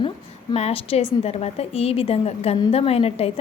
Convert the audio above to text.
Mash చేసిన తర్వాత ఈ విధంగా గంధమైనట్టయితే.